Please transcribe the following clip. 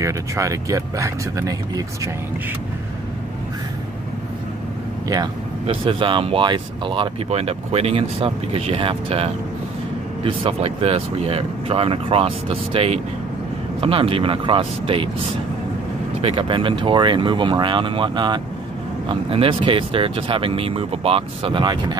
Here to try to get back to the Navy Exchange. Yeah, this is why a lot of people end up quitting and stuff, because you have to do stuff like this where you're driving across the state, sometimes even across states, to pick up inventory and move them around and whatnot. In this case, they're just having me move a box so that I can